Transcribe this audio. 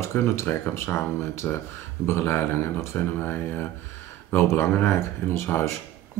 Kunnen trekken samen met de begeleiding. En dat vinden wij wel belangrijk in ons huis.